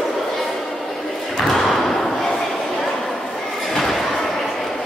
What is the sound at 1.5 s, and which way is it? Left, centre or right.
Thump, centre.